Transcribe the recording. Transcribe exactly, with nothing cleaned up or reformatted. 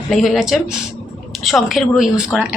Apply হয়ে গেছে। শঙ্খের গুঁড়ো ইউজ করা।